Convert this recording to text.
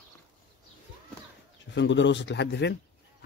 شايفين جذورها وصلت لحد فين؟